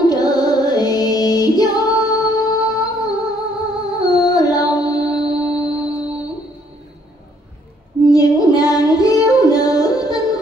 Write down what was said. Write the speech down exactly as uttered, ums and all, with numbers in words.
Trời gió lòng. Những nàng thiếu nữ tinh.